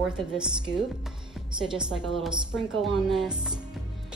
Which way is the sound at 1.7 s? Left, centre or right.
Centre.